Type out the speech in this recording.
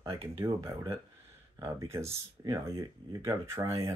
I can do about it, because, you know, you got to try.